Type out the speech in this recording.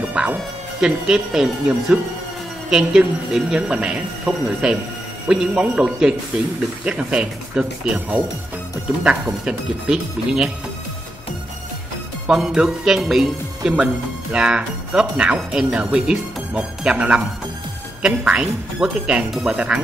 Lục Bảo trên cái tem nhôm xước, càng chân điểm nhấn mạnh mẽ thúc người xem với những món đồ chơi tiễn được các con xe cực kỳ hổ. Và chúng ta cùng xem chi tiết quý vị nhé. Phần được trang bị trên mình là cốp não NVX 155, cánh phải với cái càng của bờ tay thắng.